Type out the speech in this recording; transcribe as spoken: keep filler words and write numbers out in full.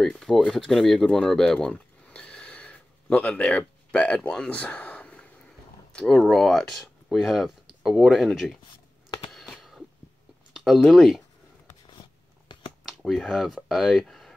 For if it's gonna be a good one or a bad one. Not that they're bad ones. Alright, we have a Water Energy, a Lily, we have a